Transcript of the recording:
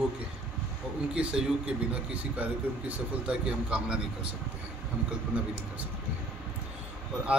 के और उनके सहयोग के बिना किसी कार्यक्रम की सफलता की हम कामना नहीं कर सकते हैं, हम कल्पना भी नहीं कर सकते हैं। और।